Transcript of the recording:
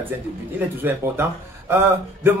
Gardien de but. Il est toujours important de